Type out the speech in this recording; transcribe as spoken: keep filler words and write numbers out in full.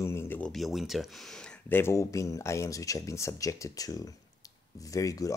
There will be a winter. They've all been I E Ms which have been subjected to very good